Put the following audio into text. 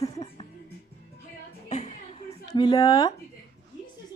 Mila.